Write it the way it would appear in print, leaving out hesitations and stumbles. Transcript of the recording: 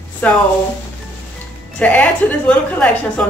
So to add to this little collection, so